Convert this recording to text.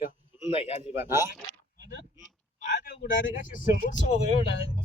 नाही, अजिबात. हा? महादेव डायरेक्ट असे समोर समोर एवढा.